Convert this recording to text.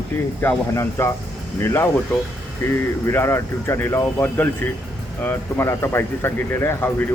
त्या वाहनांचा निलाव होतो. ही विरार RTOच्या निलावाबद्दलची तुम्हाला आता माहिती सांगितलेली आहे. हा व्हिडिओ.